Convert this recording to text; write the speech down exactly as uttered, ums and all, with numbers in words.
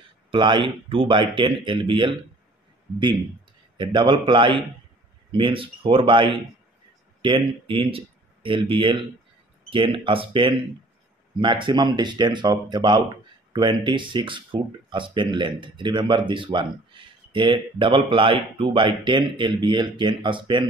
Ply two by ten L B L beam. A double ply means four by ten inch L B L can span maximum distance of about twenty-six foot span length. Remember this one. A double ply two by ten L B L can span.